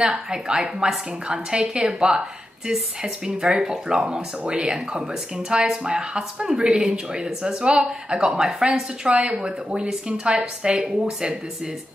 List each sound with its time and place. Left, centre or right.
0.0 s a woman's voice: centre
9.1 s a woman's voice: right